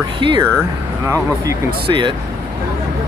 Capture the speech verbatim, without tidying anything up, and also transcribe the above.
Here, and I don't know if you can see it,